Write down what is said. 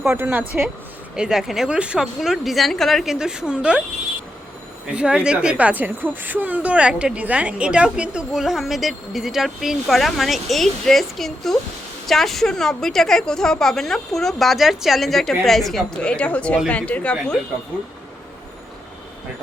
Cotton আছে। এই দেখেন, এগুলো সবগুলো ডিজাইন কালার কিন্তু সুন্দর। ভিউয়ার দেখতেই পাচ্ছেন, খুব সুন্দর একটা ডিজাইন। এটাও কিন্তু গুল আহমেদের ডিজিটাল প্রিন্ট করা। মানে এই ড্রেস কিন্তু 490 টাকায় কোথাও পাবেন না, পুরো বাজার চ্যালেঞ্জ একটা প্রাইস কিন্তু। এটা হচ্ছে প্যান্টের কাপড়। কাপড়।